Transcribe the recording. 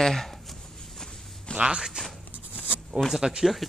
Pracht unserer Kirche.